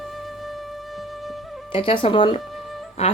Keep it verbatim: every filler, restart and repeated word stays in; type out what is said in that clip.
त्याच्यासमोर.